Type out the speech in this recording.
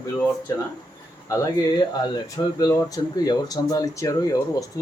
బిల్వార్చన. అలాగే ఆ లక్ష బిల్వార్చనకు ఎవరు చందాలు ఇచ్చారో, ఎవరు వస్తువులు.